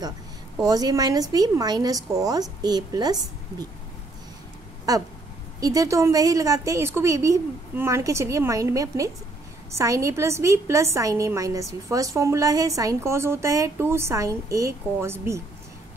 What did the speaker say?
Cos A minus B minus cos A plus B. अब इधर तो हम वही लगाते हैं, इसको भी ए बी मान के चलिए माइंड में अपने, sine A plus B plus sine A minus B. First formula है साइन कॉस होता है 2 sine A cos B.